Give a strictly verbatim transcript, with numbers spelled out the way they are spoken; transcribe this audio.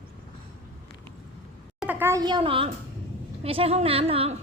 ตะกร้าเยี่ยวน้อง ไม่ใช่ห้องน้ำน้อง